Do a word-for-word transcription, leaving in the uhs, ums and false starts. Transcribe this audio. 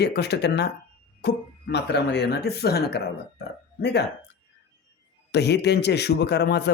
कष्ट त्यांना खूप मात्रामध्ये ना ते सहन करावं लागतात, नाही का? तर हे त्यांच्या शुभकर्माचं.